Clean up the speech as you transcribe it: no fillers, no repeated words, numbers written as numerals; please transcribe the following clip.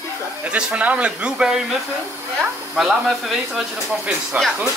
Het is voornamelijk blueberry muffin. Ja? Maar laat me even weten wat je ervan vindt straks, goed?